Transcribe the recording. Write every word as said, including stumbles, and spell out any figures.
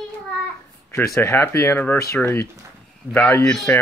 Drew, say happy anniversary, valued family.